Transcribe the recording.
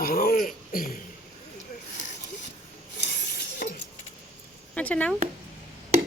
আচ্ছা নাও।